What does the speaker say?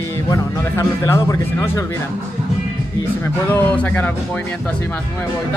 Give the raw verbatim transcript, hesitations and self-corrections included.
Y bueno, no dejarlos de lado porque si no se olvidan. Y si me puedo sacar algún movimiento así más nuevo y tal.